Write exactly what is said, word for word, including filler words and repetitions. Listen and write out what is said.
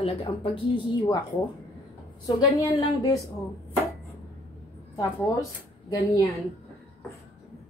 Talaga ang paghihiwa ko. So, ganyan lang, bes, oh. Tapos, ganyan.